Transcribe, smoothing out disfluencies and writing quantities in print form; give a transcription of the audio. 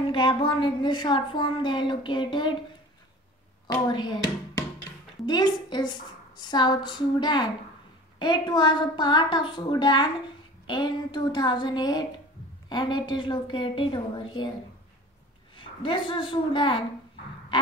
Gabon in the short form, they are located over here. This is South Sudan. It was a part of Sudan in 2008 and it is located over here. This is Sudan.